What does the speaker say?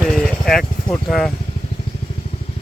এক ফোঁটা।